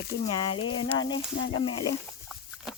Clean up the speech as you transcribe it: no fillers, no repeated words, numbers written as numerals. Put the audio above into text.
กินหญ้าเร็ว นอนเร็ว นอนกับแม่เร็ว